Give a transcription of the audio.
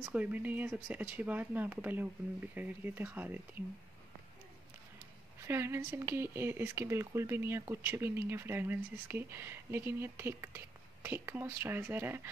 कोई भी नहीं है। सबसे अच्छी बात मैं आपको पहले ओपन भी करके दिखा देती हूँ। फ्रेगनेंस इनकी इसकी बिल्कुल भी नहीं है, कुछ भी नहीं है फ्रेगनेंस इसकी, लेकिन ये thick thick thick moisturiser है।